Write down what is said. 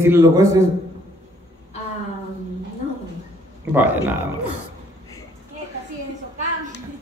Decirle a los jueces? Ah, no. Vaya, nada más.